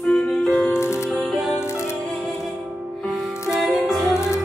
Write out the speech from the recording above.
기억해. 나는.